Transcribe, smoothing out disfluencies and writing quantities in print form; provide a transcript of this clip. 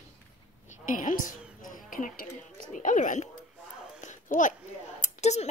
And connecting to the other end, the light. It doesn't